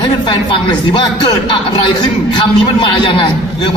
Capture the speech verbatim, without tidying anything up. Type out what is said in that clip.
ให้แฟนๆฟังหน่อยสิว่าเกิดอะไรขึ้นคำนี้มันมายังไง เรื่อง